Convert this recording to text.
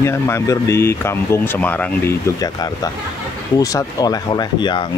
Mampir di Kampung Semarang di Yogyakarta. Pusat oleh-oleh yang